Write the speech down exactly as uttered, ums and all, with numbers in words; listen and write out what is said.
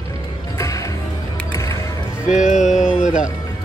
Fill it up.